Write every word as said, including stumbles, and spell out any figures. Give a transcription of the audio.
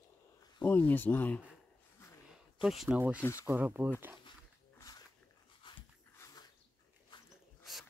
Ой, не знаю. Точно осень скоро будет.